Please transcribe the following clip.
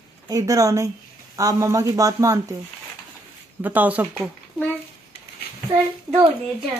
इधर आओ। नहीं, आप मम्मा की बात मानते हो? बताओ सबको। मैं फिर धोने जा।